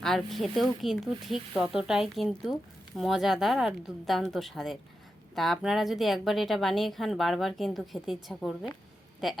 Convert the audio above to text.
আর খেতেও কিন্তু ঠিক ততটাই কিন্তু মজাদার আর দুর্দান্ত স্বাদের। তা আপনারা যদি একবার এটা বানিয়ে খান, বারবার কিন্তু খেতে ইচ্ছা করবে। তা।